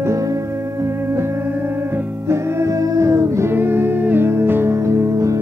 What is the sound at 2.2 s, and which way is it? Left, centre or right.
Music, right.